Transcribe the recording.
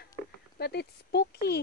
But it's spooky.